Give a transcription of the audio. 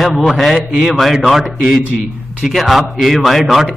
वो है ay.ag, ठीक है। आप ay.